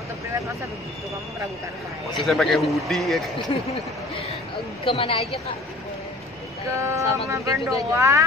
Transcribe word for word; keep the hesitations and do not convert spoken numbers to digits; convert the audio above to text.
Foto prewed masa begitu kamu meragukan saya. Masa saya pakai hoodie ya kan? Kemana aja, Kak? Sama Ke Melbourne juga doang.